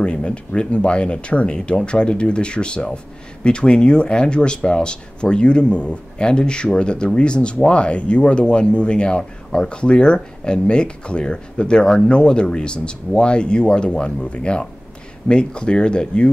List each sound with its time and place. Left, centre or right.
0.0 s speech: left